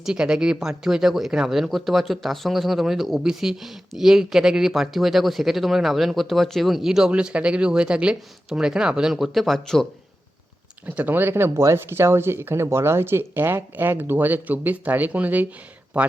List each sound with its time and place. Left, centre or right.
0.0 s speech: centre
10.8 s speech: right